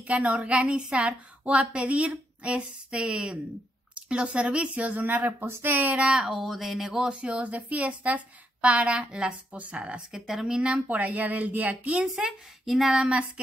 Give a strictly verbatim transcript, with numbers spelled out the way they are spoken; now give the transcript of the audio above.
A organizar o a pedir este los servicios de una repostera o de negocios de fiestas para las posadas, que terminan por allá del día quince y nada más que.